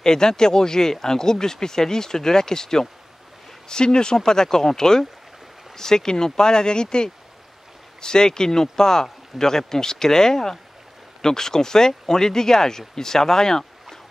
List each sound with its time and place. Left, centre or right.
0.0 s speech: left